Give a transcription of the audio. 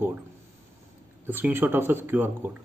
Code, the screenshot of the QR code.